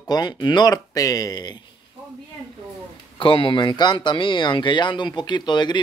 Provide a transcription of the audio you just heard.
Con norte. Con viento. Como me encanta a mí, aunque ya ando un poquito de gripe.